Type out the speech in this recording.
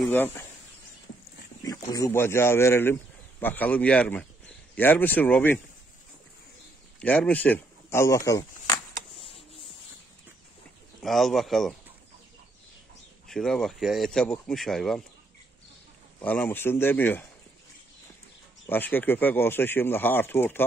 Şuradan bir kuzu bacağı verelim. Bakalım yer mi? Yer misin Robin? Yer misin? Al bakalım. Al bakalım. Şuna bak ya, ete bıkmış hayvan. Bana mısın demiyor. Başka köpek olsa şimdi hart hurt.